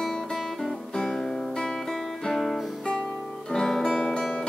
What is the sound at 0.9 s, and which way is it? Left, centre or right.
Music, centre.